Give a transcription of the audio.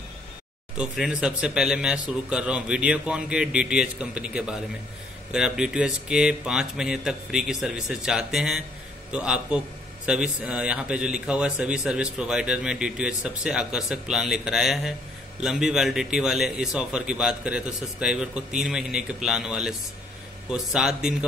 तो फ्रेंड्स, सबसे पहले मैं शुरू कर रहा हूँ वीडियोकॉन के DTH company के बारे में। अगर आप DTH के 5 महीने तक फ्री की सर्विसेज चाहते हैं तो आपको सभी यहाँ पे जो लिखा हुआ है सभी सर्विस प्रोवाइडर में DTH सबसे आकर्षक प्लान लेकर आया है। लंबी वैलिडिटी वाले इस ऑफर की बात करें तो सब्सक्राइबर को 3 महीने के प्लान वाले को 7 दिन का।